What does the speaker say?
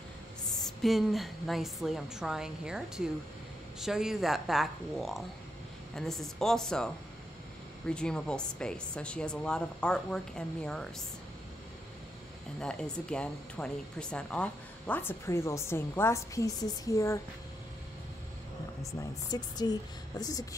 Spin nicely. I'm trying here to show you that back wall. And this is also Redreamable space. So she has a lot of artwork and mirrors. And that is, again, 20% off. Lots of pretty little stained glass pieces here. That one's $9.60. But this is a